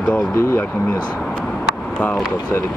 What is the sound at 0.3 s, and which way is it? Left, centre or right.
Speech, left.